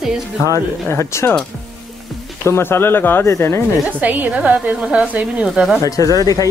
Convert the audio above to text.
हाँ अच्छा, तो मसाला लगा देते हैं ना इन्हें। सही है ना, ज़्यादा तेज मसाला सही भी नहीं होता था। अच्छा ज़रा दिखाइए।